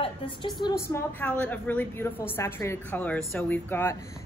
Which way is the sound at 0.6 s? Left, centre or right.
Centre.